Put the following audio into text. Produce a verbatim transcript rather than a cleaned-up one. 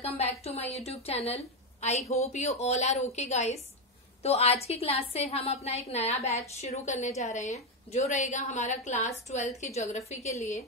Welcome back to my YouTube channel. I hope you all are okay guys. तो आज की class से हम अपना एक नया बैच शुरू करने जा रहे हैं जो रहेगा हमारा क्लास ट्वेल्थ की ज्योग्राफी के लिए।